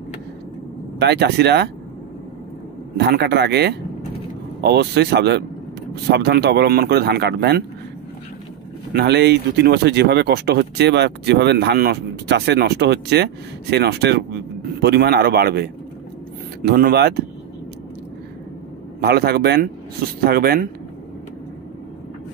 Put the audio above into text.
তাই চাষিরা ধান কাটার আগে অবশ্যই সাবধানতা অবলম্বন করে ধান কাটবেন, নাহলে এই 2-3 বছর যেভাবে কষ্ট হচ্ছে বা যেভাবে ধান চাষে নষ্ট হচ্ছে, সেই নষ্টের পরিমাণ আরও বাড়বে। ধন্যবাদ, ভালো থাকবেন, সুস্থ থাকবেন।